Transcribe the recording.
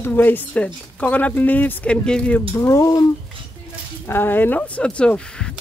Wasted. Coconut leaves can give you broom and all sorts of